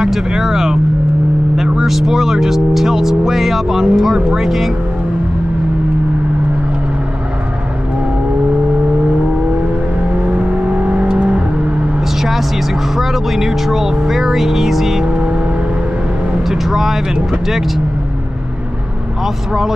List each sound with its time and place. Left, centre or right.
0.0 s speech: centre
10.9 s vehicle: right
12.2 s vehicle: centre
16.4 s vehicle: centre
19.2 s speech: centre